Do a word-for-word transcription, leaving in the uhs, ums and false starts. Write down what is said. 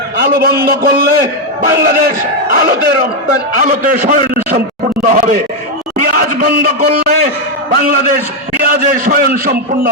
আলু বন্ধ করলে বাংলাদেশ আলুতে রপ্তানি আলুতে স্বয়ং সম্পূর্ণ হবে। পেঁয়াজ বন্ধ করলে বাংলাদেশ পেঁয়াজের স্বয়ং সম্পূর্ণ।